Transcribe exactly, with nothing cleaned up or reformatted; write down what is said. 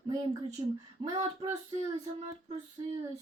Ми їм кричимо: "Ми отпросилися, ми отпросилися".